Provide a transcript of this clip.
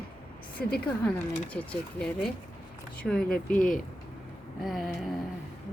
Sıdıka Hanım'ın çiçekleri. Şöyle bir.